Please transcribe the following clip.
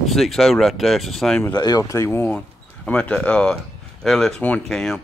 6.0 right there. It's the same as the LT1. I'm at the LS1 cam.